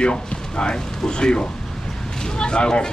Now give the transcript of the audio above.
来，有水无？来。